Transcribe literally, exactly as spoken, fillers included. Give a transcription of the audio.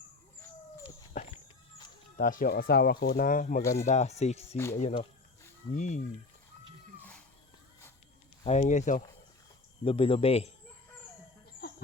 Tapos yung asawa ko na maganda, sexy, ayun oh. Yee. Ayan guys oh. Lubi-lubi.